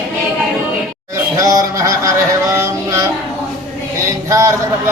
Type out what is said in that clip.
నమః. హరి ఓం.